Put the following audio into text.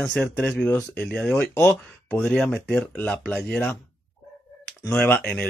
Ser tres videos el día de hoy o podría meter la playera nueva en el